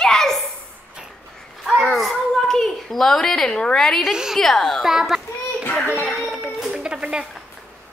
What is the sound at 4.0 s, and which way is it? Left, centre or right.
Speech, centre.